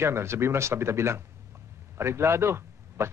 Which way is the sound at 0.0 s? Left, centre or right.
Right.